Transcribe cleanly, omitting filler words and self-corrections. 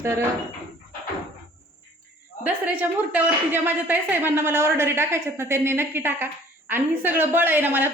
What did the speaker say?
तर दसऱ्याच्या मुहूर्तावरती ज्या माझ्या ताईसाहेबांना मला ऑर्डरी टाकायच्यात ना, त्यांनी नक्की टाका. आणि हे सगळं बळ आहे ना मला.